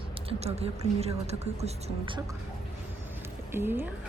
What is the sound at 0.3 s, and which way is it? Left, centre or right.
Speech, centre.